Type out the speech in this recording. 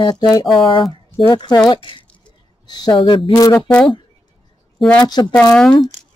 That they're acrylic, so they're beautiful. Lots of bone.